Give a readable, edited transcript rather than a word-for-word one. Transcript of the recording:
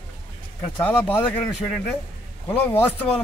ఇక్కడ చాలా బాధాకరమైన విషయం ఏంటంటే కులం వాస్తవాలు.